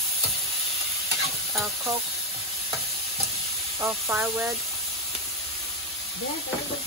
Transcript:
Coke or firewood.